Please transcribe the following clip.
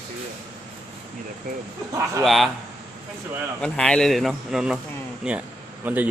มีแต่เพิ่ม ว้า ไม่สวยหรอก มันหายเลยเนาะนนท์เนาะเนี่ย มันจะ